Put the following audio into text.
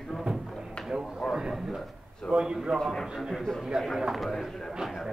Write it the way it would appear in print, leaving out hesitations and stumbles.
Nope. So Well, you draw. You got 3 That might have.